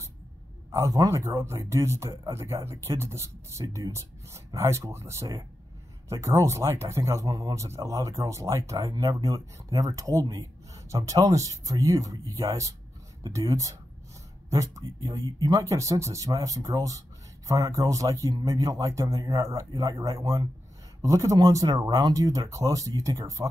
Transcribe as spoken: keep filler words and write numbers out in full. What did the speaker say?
I was one of the girls, the dudes, the, uh, the guy, the kids at this, say dudes in high school, let's say, that girls liked. I think I was one of the ones that a lot of the girls liked. I never knew it. They never told me. So I'm telling this for you, for you guys, the dudes. There's, you know, you, you might get a sense of this. You might have some girls. You find out girls like you, and maybe you don't like them, then you're not right, you're not your right one. But look at the ones that are around you, that are close, that you think are fucking.